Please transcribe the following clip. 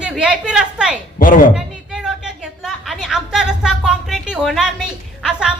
VIP रस्ता आहे, त्यांनी ते डोक्यात घेतलं आणि आमचा रस्ता कॉन्क्रिटी होणार नाही असं.